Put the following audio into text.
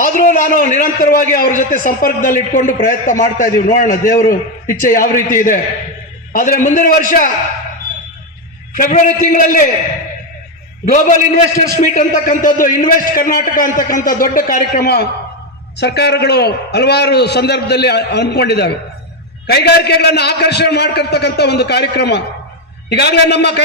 ಆದರೂ ನಾನು ನಿರಂತರವಾಗಿ ಅವ್ರ ಜೊತೆ ಸಂಪರ್ಕದಲ್ಲಿ ಇಟ್ಕೊಂಡು ಪ್ರಯತ್ನ ಮಾಡ್ತಾ ಇದೀವಿ. ನೋಡೋಣ, ದೇವರು ಇಚ್ಛೆ ಯಾವ ರೀತಿ ಇದೆ. ಆದರೆ ಮುಂದಿನ ವರ್ಷ ಫೆಬ್ರವರಿ ತಿಂಗಳಲ್ಲಿ global investors meet ಅಂತಕ್ಕಂಥದ್ದು, ಇನ್ವೆಸ್ಟ್ ಕರ್ನಾಟಕ ಅಂತಕ್ಕಂಥ ದೊಡ್ಡ ಕಾರ್ಯಕ್ರಮ ಸರ್ಕಾರಗಳು ಹಲವಾರು ಸಂದರ್ಭದಲ್ಲಿ ಹಮ್ಮಿಕೊಂಡಿದ್ದಾವೆ. ಕೈಗಾರಿಕೆಗಳನ್ನು ಆಕರ್ಷಣೆ ಮಾಡ್ಕೊಳ್ತಕ್ಕಂಥ ಒಂದು ಕಾರ್ಯಕ್ರಮ. ಈಗಾಗಲೇ ನಮ್ಮ.